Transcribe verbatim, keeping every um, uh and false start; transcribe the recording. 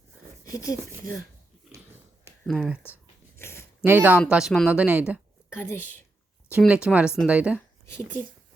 Hitit miydi? Evet. Neydi antlaşmanın adı neydi? Kadeş. Kimle kim arasındaydı? Hitit.